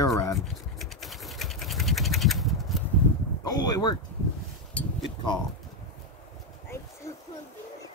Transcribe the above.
Ferro rod. Oh, it worked. Good call. I told you.